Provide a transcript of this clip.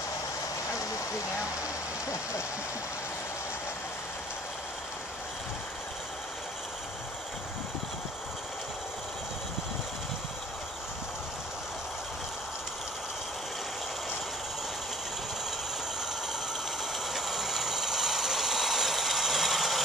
Out of this big out.